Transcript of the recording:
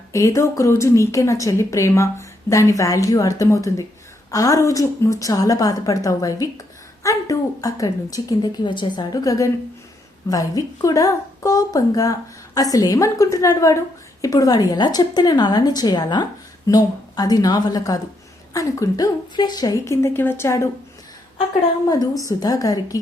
ఏదో ఒక రోజు నీకే నా చెల్లి ప్రేమ, దాని వాల్యూ అర్థమవుతుంది. ఆ రోజు నువ్వు చాలా బాధపడతావు వైవిక్ అంటూ అక్కడి నుంచి కిందకి వచ్చేశాడు గగన్. వైవిక్ కూడా కోపంగా, అసలేమనుకుంటున్నాడు వాడు? ఇప్పుడు వాడు ఎలా చెప్తే నేను అలానే చేయాలా? నో, అది నా వల్ల కాదు అనుకుంటూ ఫ్రెష్ అయ్యి కిందకి వచ్చాడు. అక్కడ మధు సుధా గారికి.